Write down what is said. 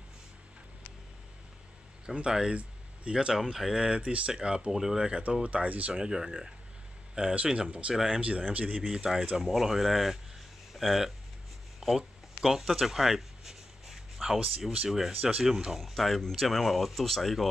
咁但係而家就咁睇呢啲色啊布料呢，其實都大致上一樣嘅。雖然就唔同色啦，MC 同 MCTP，但係就摸落去呢，我覺得隻塊係厚少少嘅，有少少唔同。但係唔知係咪因為我都洗過。